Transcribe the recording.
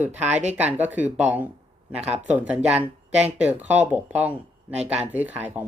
สุดท้ายด้วยกันก็คือ Bonk นะครับส่วนสัญญาณแจ้งเตือนข้อบกพร่องในการซื้อขายของ